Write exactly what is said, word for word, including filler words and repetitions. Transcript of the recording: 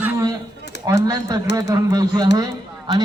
Online प्रक्रिया करून घ्यायची आहे आणि.